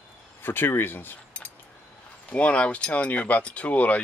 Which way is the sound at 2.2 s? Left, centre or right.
Left.